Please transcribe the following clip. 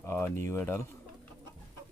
New adult.